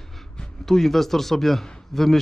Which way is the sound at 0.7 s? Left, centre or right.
Centre.